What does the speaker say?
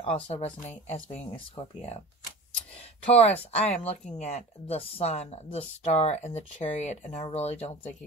Also resonate as being a Scorpio. Taurus, I am looking at the sun, the star, and the chariot, and I really don't think you